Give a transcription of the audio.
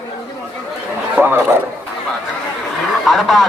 100 రూపాయలు. అడప.